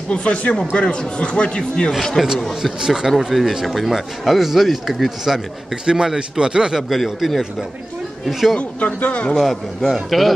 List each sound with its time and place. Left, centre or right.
0.1 s speech: left
2.2 s speech: centre
5.9 s speech: centre
6.9 s speech: centre
8.5 s speech: left
9.4 s speech: centre